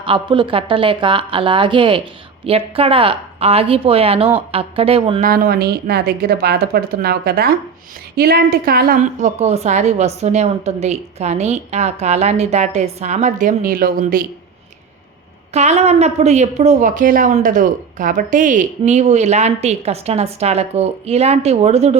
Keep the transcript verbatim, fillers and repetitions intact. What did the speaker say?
అప్పులు కట్టలేక అలాగే ఎక్కడ ఆగిపోయానో అక్కడే ఉన్నాను అని నా దగ్గర బాధపడుతున్నావు కదా. ఇలాంటి కాలం ఒక్కోసారి వస్తూనే ఉంటుంది. కానీ ఆ కాలాన్ని దాటే సామర్థ్యం నీలో ఉంది. కాలం అన్నప్పుడు ఎప్పుడూ ఒకేలా ఉండదు. కాబట్టి నీవు ఇలాంటి కష్ట నష్టాలకు, ఇలాంటి ఒడిదుడు.